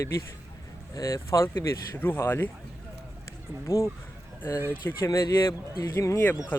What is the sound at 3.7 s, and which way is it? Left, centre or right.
Speech, left.